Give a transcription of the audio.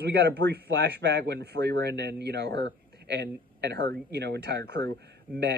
We got a brief flashback when Frieren and, you know, her and her, you know, entire crew met.